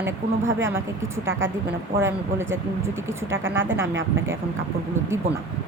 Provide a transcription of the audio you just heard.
কোনোভাবে আমাকে কিছু টাকা দিবে না। পরে আমি বলে যে যদি কিছু টাকা না দেন আমি আপনাকে এখন কাপড়গুলো দিব না।